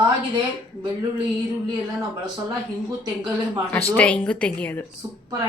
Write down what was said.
ಆಗಿದೆ. ಬೆಳ್ಳುಳ್ಳಿ, ಈರುಳ್ಳಿ ಎಲ್ಲ ನಾವು ಬಳಸಲ್ಲ, ಹಿಂಗು ತೆಂಗಲ್ಲೇ ಮಾಡೋದು. ಅಷ್ಟೇ, ಹಿಂಗು ತೆಗಿಯೋದು. ಸೂಪರ್.